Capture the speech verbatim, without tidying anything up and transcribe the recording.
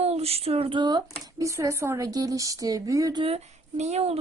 Oluşturdu. Bir süre sonra gelişti, büyüdü. Neyi oluşturdu?